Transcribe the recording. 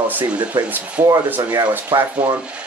LLC. We did play this before. This is on the iOS platform.